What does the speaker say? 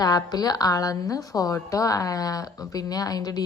ആപ്പിൽ അളന്ന് ഫോട്ടോ പിന്നെ അതിന്റെ.